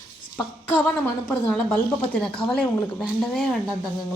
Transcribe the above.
பக்காவாக நம்ம அனுப்புறதுனால பல்பை பற்றின கவலை உங்களுக்கு வேண்டவே வேண்டாம் தங்கங்களா.